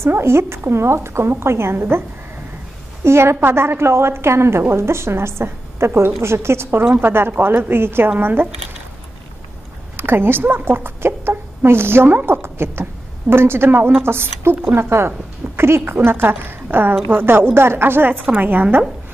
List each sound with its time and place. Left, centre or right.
0.0 s a woman's voice: right
9.9 s a woman's voice: right